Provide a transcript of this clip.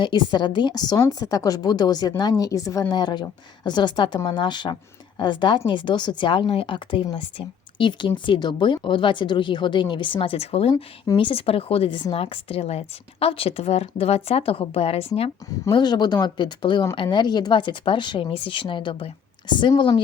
Із середи сонце також буде у з'єднанні із Венерою, зростатиме наша здатність до соціальної активності. І в кінці доби, о 22 годині 18 хвилин, місяць переходить в знак Стрілець. А в четвер, 20 березня, ми вже будемо під впливом енергії 21-ї місячної доби. Символом